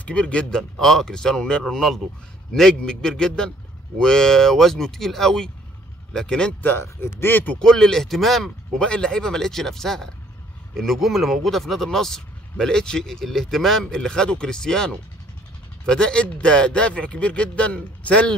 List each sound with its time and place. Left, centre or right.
0.0 s speech: centre
0.6 s speech: centre
6.6 s speech: left
7.5 s speech: centre